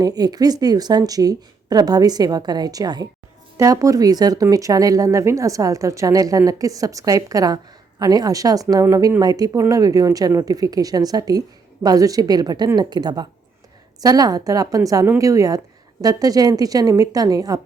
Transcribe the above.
21 दिवसांची प्रभावी सेवा करायची आहे. त्यापूर्वी जर तुम्ही चॅनेलला नवीन असाल तर चॅनेलला नक्कीच सबस्क्राईब करा आणि अशाच नवनवीन माहितीपूर्ण व्हिडिओंच्या नोटिफिकेशनसाठी बाजूचे बेल बटन नक्की दाबा. चला तर आपण जाणून घेऊयात दत्त जयंतीच्या निमित्ताने.